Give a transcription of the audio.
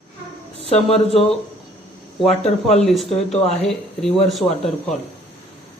समोर जो वॉटरफॉल दिसतोय तो आहे रिव्हर्स वॉटरफॉल.